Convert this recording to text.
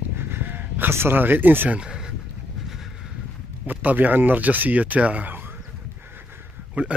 خسرها غير الإنسان بالطبيعة النرجسية تاعه.